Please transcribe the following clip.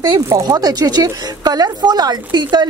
बहुत अच्छे अच्छे कलरफुल आर्टिकल।